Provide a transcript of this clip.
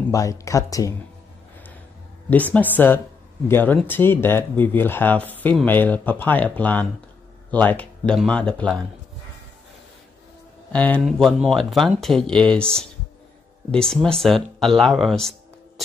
By cutting. This method guarantees that we will have female papaya plant like the mother plant. And one more advantage is this method allows us